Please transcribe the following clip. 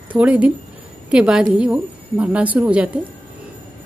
थोड़े दिन के बाद ही वो मरना शुरू हो जाते।